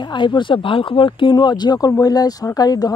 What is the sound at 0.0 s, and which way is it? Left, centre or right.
Speech, left.